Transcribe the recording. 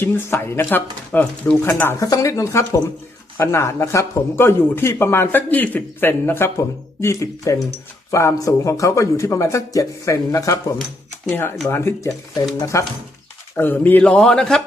ชิ้นใสนะครับดูขนาดเขาสักนิดนึงครับผมขนาดนะครับผมก็อยู่ที่ประมาณสัก20เซนนะครับผม20เซนความสูงของเขาก็อยู่ที่ประมาณสัก7เซนนะครับผมนี่ฮะประมาณที่7เซนนะครับ มีล้อนะครับ